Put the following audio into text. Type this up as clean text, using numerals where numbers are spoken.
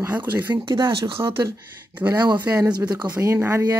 ما حضراتكم شايفين كده، عشان خاطر تبقى القهوة فيها نسبه الكافيين عالية.